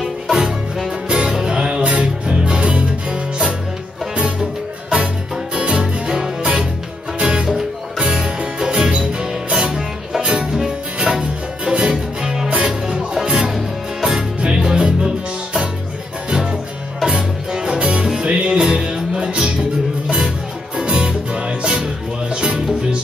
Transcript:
But I like Penguin Books. Penguin Books, faded and mature. Pride said, watch me visit.